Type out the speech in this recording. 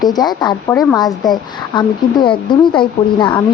যায়, তারপরে মাছ দেয়। আমি কিন্তু একদমই তাই করি না। আমি।